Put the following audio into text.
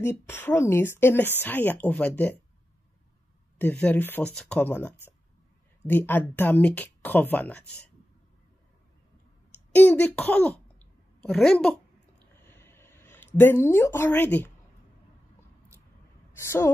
Promised a Messiah over there. The very first covenant, the Adamic covenant. In the color rainbow, they knew already. So